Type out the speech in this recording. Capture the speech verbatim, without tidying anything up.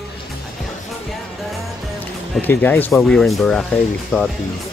Okay guys, while we were in Boracay, we thought we